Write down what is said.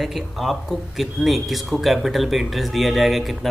कि आपको कितने, किसको कैपिटल पे इंटरेस्ट दिया जाएगा, कितना।